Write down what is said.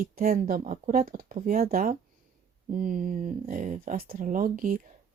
I ten dom akurat odpowiada w astrologii.